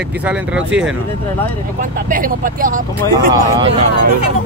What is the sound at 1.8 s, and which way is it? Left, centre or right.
Speech, right.